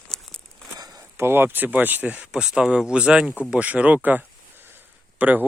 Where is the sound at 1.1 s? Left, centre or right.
Right.